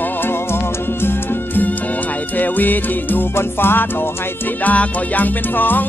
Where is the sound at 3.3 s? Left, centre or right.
Left.